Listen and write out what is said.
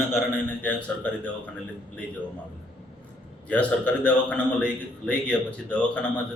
કારણે એને ત્યાં સરકારી દવાખાને લઈ જવામાં આવેલા. જ્યાં સરકારી દવાખાનામાં લઈ ગયા પછી દવાખાનામાં.